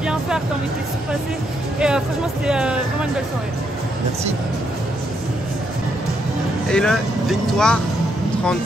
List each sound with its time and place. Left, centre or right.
0.0 s music: centre
1.8 s speech: centre
6.7 s speech: centre